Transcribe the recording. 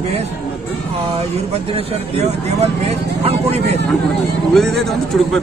Base, Veerabhadreshwara Deol base, ಅನ್ಕುಣಿ base. ಉಳಿದಿದೆ ಒಂದು ಚುಡುಕ.